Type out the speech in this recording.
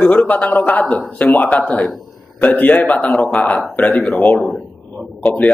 Zuhur 4 rakaat lho, sing muakkadah itu. Ba'diyah 4 rakaat, berarti piro? 8. Qobliyah.